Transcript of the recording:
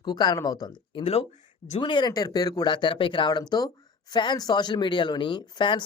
కు కారణమవుతోంది. ఇందులో జూనియర్ ఎన్టీఆర్ పేరు కూడా తెరపైకి రావడంతో ఫ్యాన్స్ సోషల్ మీడియాలోని ఫ్యాన్స్.